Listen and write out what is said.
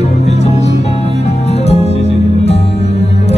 我可以中心，谢谢你们。